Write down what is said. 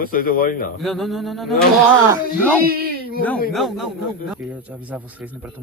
それで終わりな。 Não, não, não, não, não, não. Não, não, não, não, não, não. Queria avisar vocês, né, pra tomar.